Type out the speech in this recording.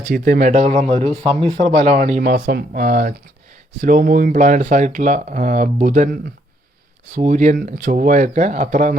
ചീത്തയും ഇടകലർന്ന ഒരു സമ്മിശ്ര ഫലമാണ് ഈ മാസം. Slow moving planets ആയിട്ടുള്ള ബുധൻ, സൂര്യൻ, ചൊവ്വയൊക്കെ അത്ര.